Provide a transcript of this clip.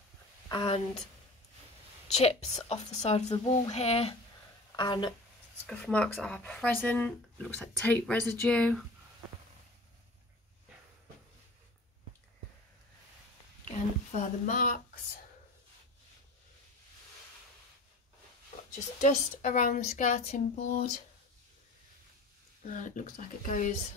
And chips off the side of the wall here, and scuff marks are present. Looks like tape residue. Again, further marks. Got just dust around the skirting board. And it looks like it goes